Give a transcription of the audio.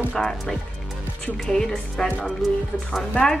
Got like 2K to spend on Louis Vuitton bags.